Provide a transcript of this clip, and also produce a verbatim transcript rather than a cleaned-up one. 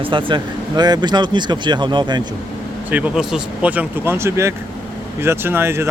Na stacjach, no jakbyś na lotnisko przyjechał na Okęciu. Czyli po prostu pociąg tu kończy bieg i zaczyna, jedzie.